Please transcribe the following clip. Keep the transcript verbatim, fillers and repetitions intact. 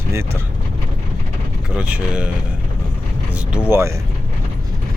Вітер. Короче, здуває.